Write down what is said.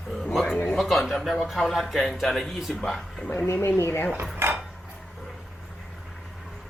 เมื่อก่อนจำได้ว่าข้าวราดแกงจานละ20 บาท สมัยนี้ไม่มีแล้ว